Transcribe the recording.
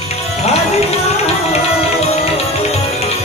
Hari.